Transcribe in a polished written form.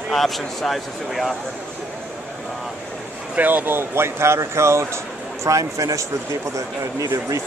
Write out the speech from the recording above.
Option sizes that we offer. Available white powder coat, prime finish for the people that need to